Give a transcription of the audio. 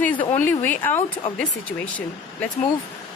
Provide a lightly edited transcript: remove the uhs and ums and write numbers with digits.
Is the only way out of this situation. Let's move.